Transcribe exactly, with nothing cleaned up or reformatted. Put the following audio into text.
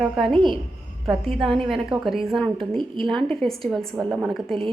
కానీ ప్రతి దాని వెనక ఒక రీజన్ ఉంటుంది. ఇలాంటి ఫెస్టివల్స్ వల్ల మనకు తెలియని.